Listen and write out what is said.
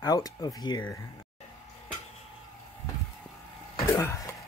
Out of here.